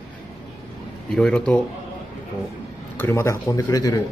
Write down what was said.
いろいろとこう車で運んでくれてる。